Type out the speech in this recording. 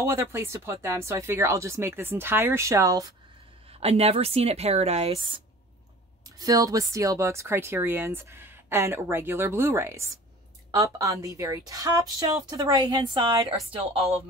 Other place to put them, so I figure I'll just make this entire shelf a never seen it paradise filled with steelbooks, Criterions, and regular Blu-rays. Up on the very top shelf to the right-hand side are still all of